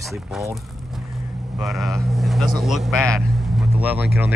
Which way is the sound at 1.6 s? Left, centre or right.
Centre.